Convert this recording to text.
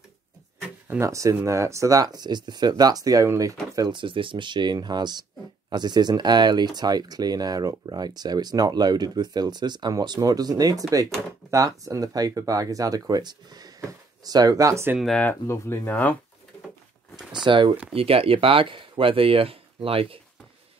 And that's in there. So that's the only filters this machine has, as it is an Airly type clean air upright, so it's not loaded with filters, and what's more, it doesn't need to be. That and the paper bag is adequate. So that's in there, lovely now. So you get your bag, whether you like.